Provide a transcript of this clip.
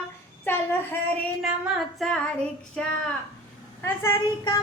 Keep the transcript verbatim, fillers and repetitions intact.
चाल हरी नामाचा रिक्षा. असा रिकामा.